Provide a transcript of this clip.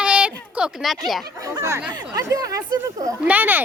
आहेत कोकणातल्या. नाही नाही.